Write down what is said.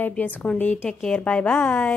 చేసుకోండి. Take care, bye bye.